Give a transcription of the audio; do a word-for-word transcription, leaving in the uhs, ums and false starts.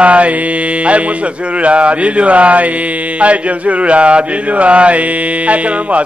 Ai musa sirra. Biluwaye. Ai jem sirra. Biluwaye. Ai kana ma.